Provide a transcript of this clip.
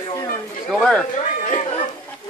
Still there.